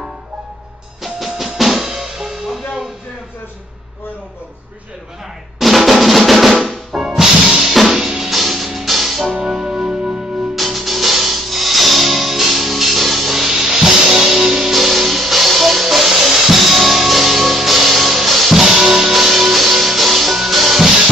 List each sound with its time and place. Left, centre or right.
1.0 s drum: centre
5.6 s drum: centre
6.5 s music: centre
6.9 s music: centre
9.3 s music: centre
10.5 s music: centre